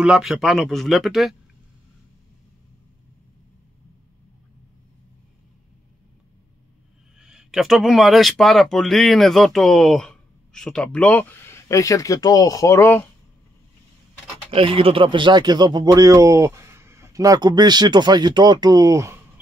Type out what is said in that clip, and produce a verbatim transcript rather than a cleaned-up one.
Ντουλάπια πάνω, όπως βλέπετε. Και αυτό που μου αρέσει πάρα πολύ είναι εδώ το, στο ταμπλό. Έχει αρκετό χώρο. Έχει και το τραπεζάκι εδώ που μπορεί ο, να ακουμπήσει το φαγητό του.